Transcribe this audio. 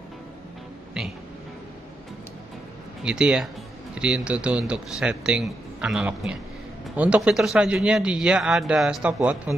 Nih. Gitu ya. Jadi itu tuh untuk setting analognya. Untuk fitur selanjutnya dia ada stopwatch.